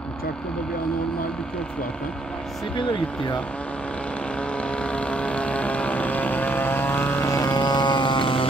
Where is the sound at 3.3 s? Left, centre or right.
Centre.